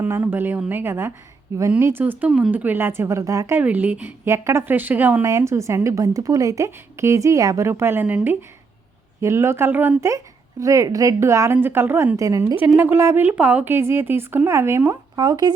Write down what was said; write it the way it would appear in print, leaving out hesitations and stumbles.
భలే ఉన్నాయి కదా. ఇవన్నీ చూస్తూ ముందుకు వెళ్ళి ఆ చివరి దాకా వెళ్ళి ఎక్కడ ఫ్రెష్గా ఉన్నాయని చూసండి. బంతిపూలు అయితే కేజీ 50 రూపాయలేనండి. ఎల్లో కలరు అంతే, red orange colour అంతేనండి. చిన్న గులాబీలు పావు కేజీ తీసుకున్న అవేమో పావు కేజీ.